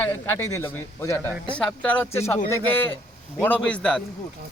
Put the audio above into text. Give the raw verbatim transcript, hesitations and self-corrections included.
কাটিয়ে দিল ওঝাটা। সাপটার হচ্ছে সব থেকে বড় বিষ দাঁত।